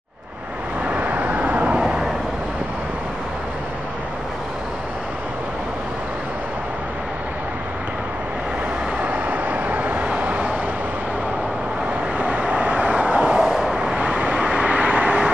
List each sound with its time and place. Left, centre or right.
0.8 s vehicle: right
9.0 s vehicle: right
12.2 s vehicle: right
13.4 s vehicle: centre
14.1 s vehicle: right
14.4 s vehicle: right